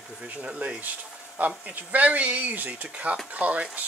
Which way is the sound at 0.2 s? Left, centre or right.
Centre.